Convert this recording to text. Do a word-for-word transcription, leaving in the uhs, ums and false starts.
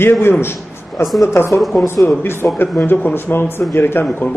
Diye buyurmuş. Aslında tasarruf konusu bir sohbet boyunca konuşmamız gereken bir konu.